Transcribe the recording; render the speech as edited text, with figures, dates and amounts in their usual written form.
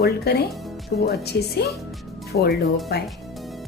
Fold करें तो वो अच्छे से फोल्ड हो पाए।